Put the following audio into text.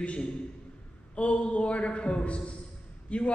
O Lord of hosts, you